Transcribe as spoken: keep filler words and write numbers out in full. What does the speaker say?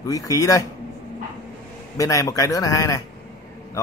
Túi khí đây. Bên này một cái nữa là hai này.